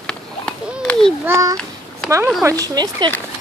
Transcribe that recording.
С мамой хочешь вместе?